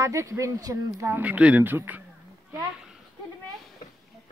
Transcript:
Diyor ki benim hiç yanınızda almıyor. Tut elini tut. Gel. Tut elimi.